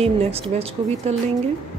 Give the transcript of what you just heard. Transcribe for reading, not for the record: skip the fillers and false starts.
Next batch को भी तल लेंगे।